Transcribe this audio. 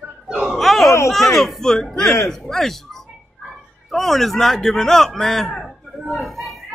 Oh, another foot. Goodness gracious. Thorne is not giving up, man.